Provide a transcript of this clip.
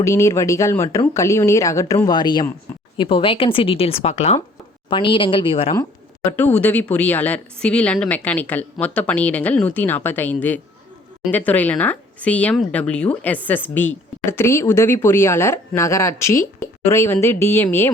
குடிநீர் வடிகால் மற்றும் கழிவுநீர் அகற்றும் வாரியம். இப்போ வேக்கன்சி டீட்டெயில்ஸ் பார்க்கலாம். பணியிடங்கள் விவரம். 2 உதவி பொறியாளர் civil and mechanical, மொத்த பணியிடங்கள் 145. எந்த துறையிலனா CMWSSB. 3 உதவி பொறியாளர் நகராட்சி, துறை வந்து DMA.